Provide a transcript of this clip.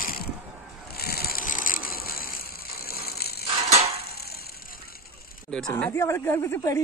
ആദ്യം അവളെ ഗർഭത്തിൽ.